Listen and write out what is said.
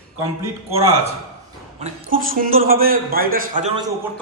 Complete করা আছে। মানে খুব সুন্দরভাবে বাড়িটা সাজানো আছে। ওপর।